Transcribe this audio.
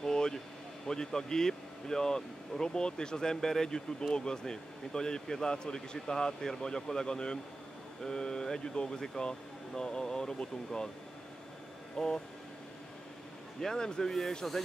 Hogy itt a gép, ugye a robot és az ember együtt tud dolgozni, mint ahogy egyébként látszódik is itt a háttérben, hogy a kolléganőm együtt dolgozik a robotunkkal. A jellemzője és az